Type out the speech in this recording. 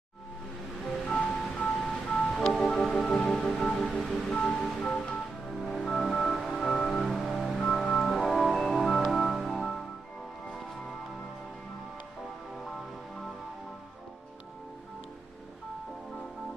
(no speech)